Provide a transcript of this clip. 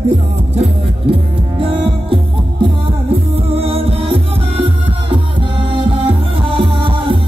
พี่น้องเชิญชวน